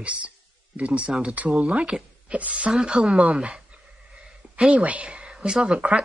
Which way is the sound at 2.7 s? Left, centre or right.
Centre.